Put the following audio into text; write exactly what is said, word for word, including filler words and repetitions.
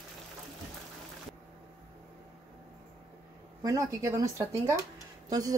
Bueno, aquí quedó nuestra tinga. Entonces